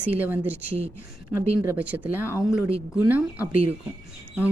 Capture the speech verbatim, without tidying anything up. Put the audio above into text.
வந்துருச்சு அப்படின்ற பட்சத்தில் அவங்களுடைய குணம் அப்படி இருக்கும். அவங்க.